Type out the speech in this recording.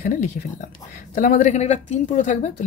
এখানে লিখে ফেললাম। তাহলে আমাদের এখানে একটা 3 পুরো থাকবে। তো।